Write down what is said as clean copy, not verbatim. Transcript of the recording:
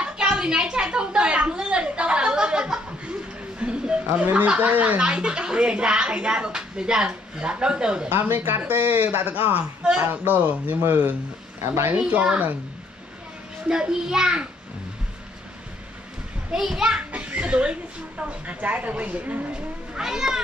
កៅលីណៃឆែធំទៅឡើងលឿនទៅឡើងលឿន អត់មាននេះទេ វាយ៉ាយ៉ាវាយ៉ាដាក់ដូចទៅ អត់មានកាត់ទេដាក់ទាំងអស់ដាក់ដុលខ្ញុំមើលអាដៃនេះជាប់ហ្នឹង ដូចយ៉ាយ៉ា អាចាយទៅវិញ។